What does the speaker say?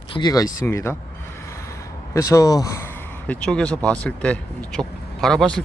두 개가 있습니다. 그래서 이쪽에서 봤을 때, 이쪽 바라봤을